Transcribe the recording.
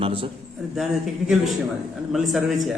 Sir? అది దాని technical విషయం, అది అంటే మళ్ళీ సర్వే చేయాలి.